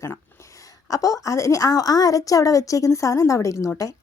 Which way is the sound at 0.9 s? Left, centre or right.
Left.